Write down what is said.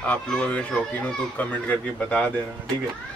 आप लोग अगर शौकीन हो तो कमेंट करके बता देना, ठीक है।